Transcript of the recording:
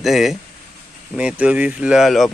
मैं तो अभी फ़िलहाल।